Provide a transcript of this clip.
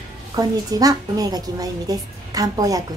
こんにちは、梅垣真由美です。漢方薬。